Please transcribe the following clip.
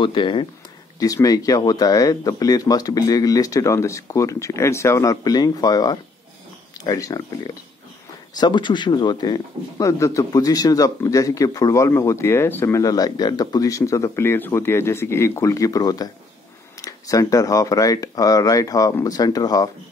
होते हैं, जिसमें क्या होता है, the players must be listed on the score sheet and 7 are playing, 5 are additional players. Substitutions होते हैं, the positions of, जैसे कि फुटबॉल में होती है, similar like that, the positions of the players होती है, जैसे कि एक गोलकीपर होता है, centre half, right half, centre half.